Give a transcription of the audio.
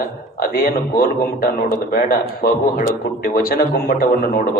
ಅದೇನು ಗೋಲ್ ಗುಮ್ಮಟ ನೋಡೋದು ಬೇಡ, ಫಗು ಹಳಕುಟ್ಟಿ ವಚನ ಗುಮ್ಮಟವನ್ನು ನೋಡಬೇಕು.